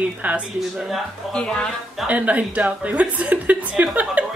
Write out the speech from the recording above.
Past due though. Yeah. And I doubt they would send it to us.